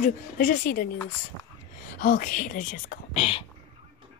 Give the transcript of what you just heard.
Let's just see the news. Okay, let's just go.